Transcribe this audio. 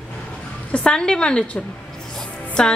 Sunday Monday চলো।